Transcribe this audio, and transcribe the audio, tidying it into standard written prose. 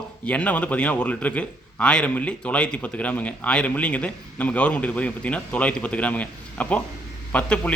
எண்ணெய் வந்து பார்த்திங்கன்னா ஒரு லிட்டருக்கு 1000 மில்லி 910 கிராமுங்க. 1000 மில்லிங்கிறது நம்ம கவர்மெண்ட் இது பார்த்தீங்கன்னா 910 கிராமுங்க. அப்போது 10.